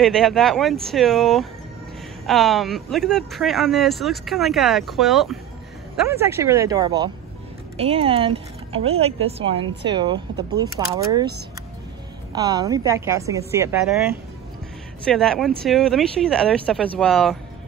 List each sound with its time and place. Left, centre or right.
0.0 s a woman's voice: centre
12.3 s a woman's voice: centre
15.0 s speech: centre